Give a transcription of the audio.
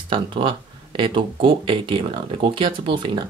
スタントは、5ATM なので5気圧防水になっ